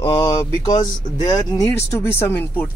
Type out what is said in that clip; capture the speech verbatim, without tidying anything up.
Because there needs to be some input.